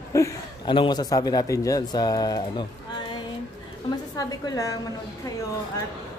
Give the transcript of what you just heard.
Anong masasabi natin dyan sa ano? Ay, ang masasabi ko lang, manood kayo at